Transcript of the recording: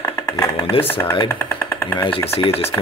You know, on this side, you know, as you can see, it just